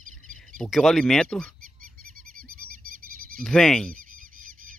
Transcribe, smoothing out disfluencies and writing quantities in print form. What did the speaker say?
Porque o alimento vem.